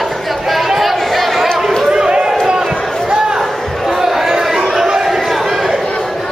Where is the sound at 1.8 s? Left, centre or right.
Right; by 4.3 s centre.